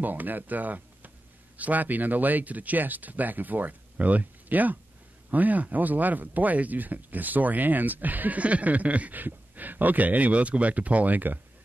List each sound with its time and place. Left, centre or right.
0.0 s speech: right